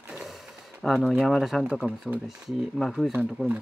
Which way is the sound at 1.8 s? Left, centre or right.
Centre.